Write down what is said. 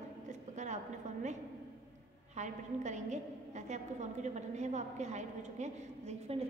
तो इस प्रकार आप अपने फ़ोन में हाइड बटन करेंगे। यहाँ से आपके फ़ोन के जो बटन है वो आपके हाइड हो चुके हैं। देखिए फ्रेंड।